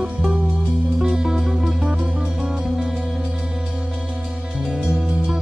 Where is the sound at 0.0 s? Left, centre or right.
Centre.